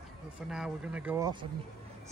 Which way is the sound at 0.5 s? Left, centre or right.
Centre.